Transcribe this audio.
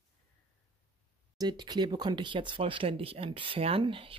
Die Klebe konnte ich jetzt vollständig entfernen. Ich